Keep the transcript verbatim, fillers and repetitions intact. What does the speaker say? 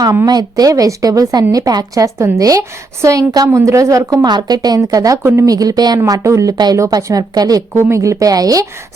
అమ్మ అయితే వెజిటేబుల్స్ అన్ని ప్యాక్ చేస్తుంది. సో ఇంకా ముందు రోజు వరకు మార్కెట్ అయింది కదా, కొన్ని మిగిలిపోయాయి అనమాట. ఉల్లిపాయలు, పచ్చిమిరపకాయలు ఎక్కువ మిగిలిపోయాయి.